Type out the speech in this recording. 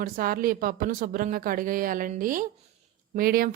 3 సార్లు ఈ పప్పును శుభ్రంగా కడిగేయాలండి. మీడియం.